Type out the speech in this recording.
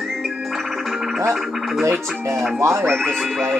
Luigi, Wario gets to play.